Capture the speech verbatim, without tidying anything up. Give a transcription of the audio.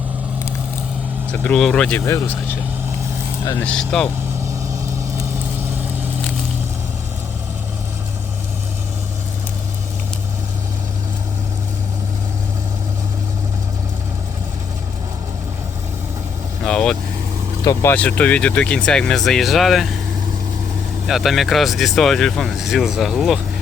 Це друга вроді вигрузка чи? Я не считав. А от хто бачив то відео до кінця, як ми заїжджали. Я там якраз дістав телефон, ЗІЛ заглох.